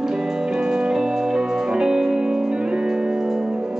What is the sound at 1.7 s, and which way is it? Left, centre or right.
Music, centre.